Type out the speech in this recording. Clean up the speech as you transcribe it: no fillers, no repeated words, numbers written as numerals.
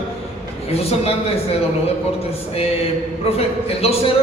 Jesús Hernández de W Deportes. Profe, el 2-0.